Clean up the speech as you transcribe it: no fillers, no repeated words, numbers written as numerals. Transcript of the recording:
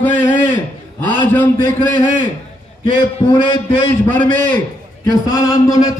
गए हैं। आज हम देख रहे हैं कि पूरे देश भर में किसान आंदोलन।